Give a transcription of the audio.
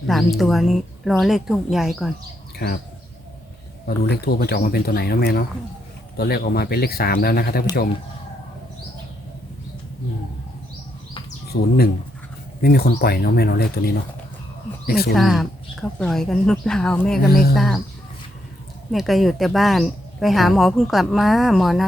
สามตัวนี้รอเลขทูปใหญ่ก่อน ครับ เราดูเลขทูปมันจะออกมาเป็นตัวไหนเนาะแม่เนาะ ตัวเลขออกมาเป็นเลข3แล้วนะครับท่านผู้ชม01ไม่มีคนปล่อยเนาะแม่เนาะเลขตัวนี้เนาะ เลข ไม่ทราบเขาปล่อยกันหรือเปล่าแม่ก็ไม่ทราบ แม่ก็อยู่แต่บ้าน ไปหาหมอเพิ่งกลับมาหมอนัด